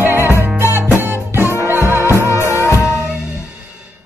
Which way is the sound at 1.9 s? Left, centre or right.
Right.